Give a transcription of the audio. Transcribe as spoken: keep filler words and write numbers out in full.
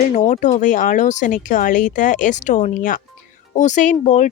நோட்டோவை ஆலோசனைக்கு அழைத்த Estonia. Usain Bolt.